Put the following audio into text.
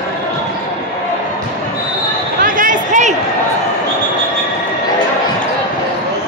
Come on, guys, hey!